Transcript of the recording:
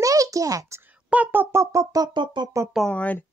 Make it! Barn.